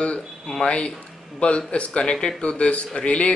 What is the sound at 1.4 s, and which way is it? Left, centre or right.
Speech, left.